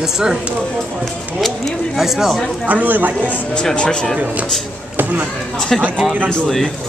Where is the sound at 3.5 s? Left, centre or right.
Left.